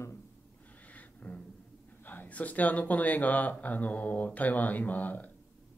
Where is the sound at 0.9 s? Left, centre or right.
Left.